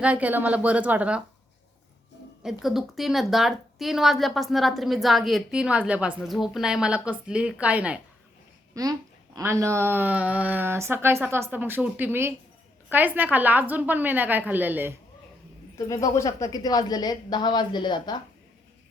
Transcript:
काय केलं, मला बरंच वाटलं. इतकं दुखती ना दाढ. 3 वाजल्यापासून रात्री मी जागी आहे. 3 वाजल्यापासून झोप नाही मला कसलीही, काय नाही. आणि सकाळी 7 वाजता मग शेवटी मी काहीच नाही खाल्लं. अजून पण मी नाही काय खाल्लेलं आहे. तुम्ही बघू शकता किती वाजलेले आहेत, 10 वाजलेले आहेत आता.